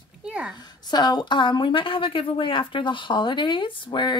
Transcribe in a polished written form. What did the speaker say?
Yeah. So we might have a giveaway after the holidays where